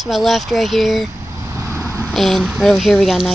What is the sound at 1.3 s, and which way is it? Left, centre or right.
Vehicle, right.